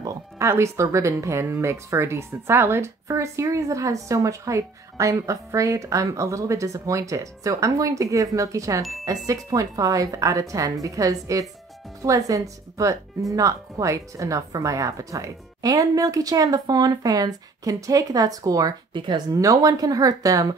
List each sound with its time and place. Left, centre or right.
0.4 s speech: right
18.9 s speech: right
19.3 s speech: right